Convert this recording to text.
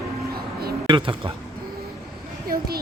어디로 탈까? 여기.